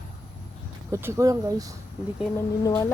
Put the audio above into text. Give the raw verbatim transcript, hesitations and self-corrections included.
Kotse ko yan guys. Hindi kayo naniniwala.